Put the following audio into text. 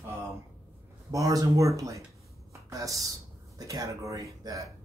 Bars and wordplay. That's the category that